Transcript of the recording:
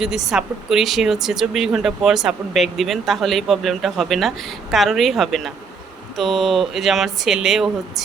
যদি সাপোর্ট করি, সে হচ্ছে 24 ঘন্টা পর সাপোর্ট ব্যাক দিবেন, তাহলে এই প্রবলেমটা হবে না, কারোরই হবে না। তো এই যে আমার ছেলে, ও হচ্ছে।